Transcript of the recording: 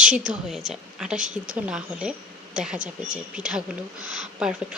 সিদ্ধ হয়ে যায়। আটা সিদ্ধ না হলে দেখা যাবে যে পিঠাগুলো পারফেক্ট।